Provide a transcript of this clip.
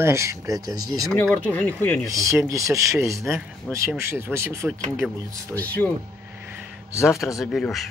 Знаешь, блядь, а здесь У меня во рту уже нихуя нету. 76, да? Ну, 76, 800 тенге будет стоить. Все. Завтра заберешь.